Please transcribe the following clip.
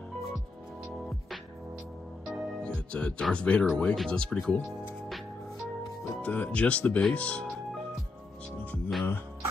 You got Darth Vader Awakens. That's pretty cool. But just the base. There's nothing.